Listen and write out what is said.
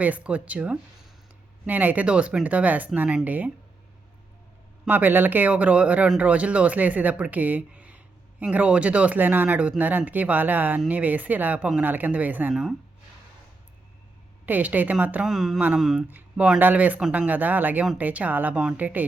వేసుకోవచ్చు. నేనైతే దోసపిండితో వేస్తున్నానండి. మా పిల్లలకి 2 రోజులు దోశలు వేసేటప్పటికి ఇంక రోజు దోశలేనా అని అడుగుతున్నారు. అందుకే ఇవాళ అన్నీ వేసి ఇలా పొంగనాల కింద వేసాను. టేస్ట్ అయితే మాత్రం మనం బోండాలు వేసుకుంటాం కదా అలాగే ఉంటాయి, చాలా బాగుంటాయి టేస్ట్.